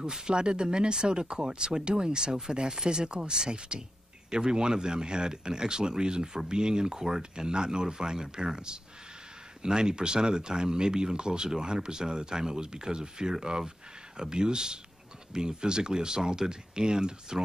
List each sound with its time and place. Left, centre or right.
0.1 s speech: right